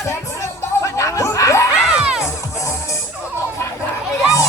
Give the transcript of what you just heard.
แขนเสื้อ